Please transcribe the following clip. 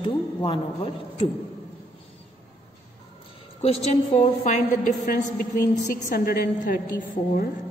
To 1 over 2. Question 4, find the difference between 634.